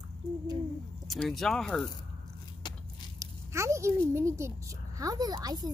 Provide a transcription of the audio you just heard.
Mm-hmm. Your jaw hurt. How did even Minnie get? How did ISIS?